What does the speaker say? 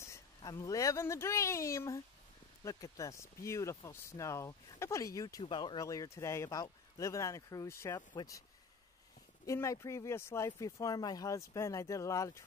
I'm living the dream. Look at this beautiful snow. I put a YouTube out earlier today about living on a cruise ship, which in my previous life before my husband, I did a lot of